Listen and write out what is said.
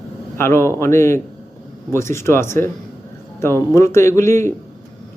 আরও অনেক বৈশিষ্ট্য আছে। তো মূলত এগুলি।